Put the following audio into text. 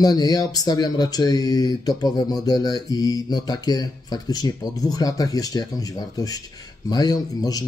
No nie, ja obstawiam raczej topowe modele i no takie faktycznie po 2 latach jeszcze jakąś wartość mają i można.